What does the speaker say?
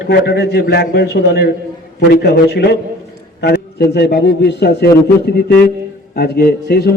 কোয়ার্টারে যে black belt শোধনের পরীক্ষা হয়েছিল, তাদের সেন্সাই বাবু বিশ্বাসের উপস্থিতিতে আজকে সেই সময়।